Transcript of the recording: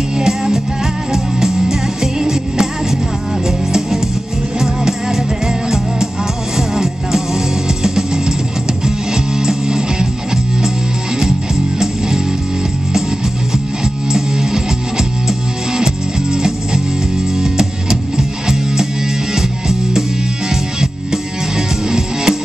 Out the bottle, not thinking about tomorrow, singing Sweet Home Alabama all summer long.